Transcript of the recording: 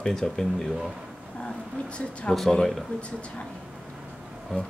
便小便有哦。啊，会吃草 Looks alright 啦。会吃菜。啊。